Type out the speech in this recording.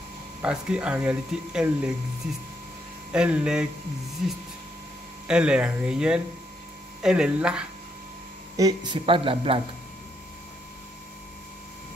Parce qu'en réalité, elle existe. Elle existe. Elle est réelle. Elle est là. Et c'est pas de la blague.